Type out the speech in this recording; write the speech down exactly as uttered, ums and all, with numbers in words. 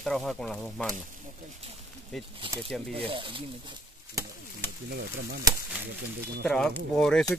Trabaja con las dos manos. Sí, que sea envidia. Tiene la otra mano. Trabaja, por eso.